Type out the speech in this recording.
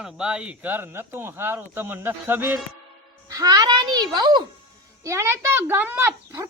પણ બા, ઈ ઘર નતું હારું, તમને નથી ખબર? હારાની વહુ, એણે તો ગામમાં.